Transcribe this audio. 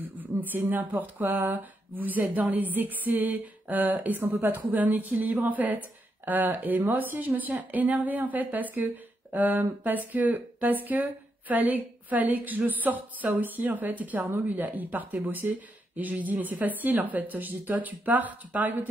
C'est n'importe quoi, vous êtes dans les excès, est-ce qu'on peut pas trouver un équilibre en fait? Et moi aussi, je me suis énervée en fait parce que fallait que je sorte ça aussi en fait. Et puis Arnaud, lui, il partait bosser et je lui dis mais c'est facile en fait. Je dis toi, tu pars avec le